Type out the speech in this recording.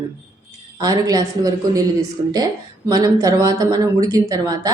6 గ్లాసుల వరకు నీళ్ళు తీసుకుంటే మనం తర్వాత ఉడికిన తర్వాత.